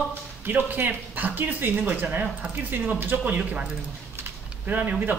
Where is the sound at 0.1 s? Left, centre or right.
Right.